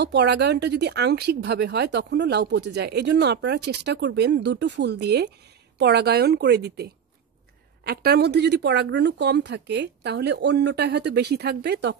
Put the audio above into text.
পরাগায়নটা যদি আংশিকভাবে হয় তখনও লাউ পচে যায়। এজন্য আপনারা চেষ্টা করবেন দুটো ফুল দিয়ে পরাগায়ন করে দিতে। একটার মধ্যে যদি পরাগরেণু কম থাকে তাহলে অন্যটায় হয়তো বেশি থাকবে, তখন।